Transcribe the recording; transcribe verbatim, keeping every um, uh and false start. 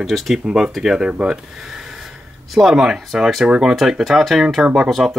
And just keep them both together, but it's a lot of money. So like I said, we're gonna take the titanium turnbuckles off.